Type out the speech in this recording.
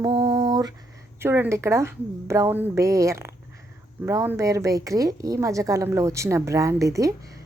More. చూడండి ఇక్కడ brown bear bakery ఈ మధ్యకాలంలో వచ్చిన బ్రాండ్ ఇది.